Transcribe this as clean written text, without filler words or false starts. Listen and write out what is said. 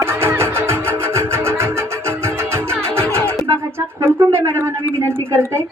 विभागाच्या खोलकुंबे मॅडमांना मी विनंती करते.